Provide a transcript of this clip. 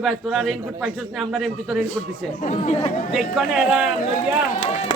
ভাই তোরা রেইনকোট পাইছিস না, আমরা এমপি তো রেইনকোট দিছে। দেখো না এরা লইয়া।